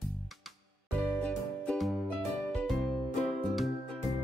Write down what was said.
(no speech)